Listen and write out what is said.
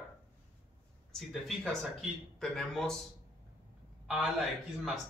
Si te fijas aquí tenemos a la x más